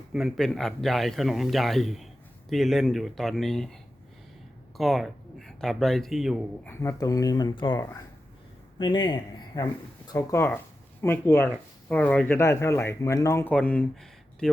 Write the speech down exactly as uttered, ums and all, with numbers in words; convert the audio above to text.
มันเป็นอัดยายขนมยาย ที่เล่นอยู่ตอนนี้ ก็ตราบใดที่อยู่ณตรงนี้มันก็ ไม่แน่ครับเขาก็ไม่กลัวหรอกว่าเราจะได้เท่าไหร่ เหมือนน้องคนที่